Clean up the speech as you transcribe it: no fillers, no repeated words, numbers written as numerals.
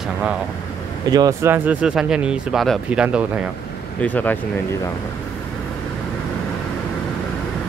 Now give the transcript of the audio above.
强号，也就43443018的皮蛋豆腐汤，绿色带新能机场。